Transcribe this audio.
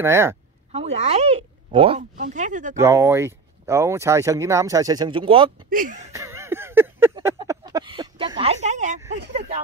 Nè. Không gãy. Ủa? Con khác rồi. Đâu xài sân Việt Nam, xài sân Trung Quốc. Cho cãi cái nha. Cho.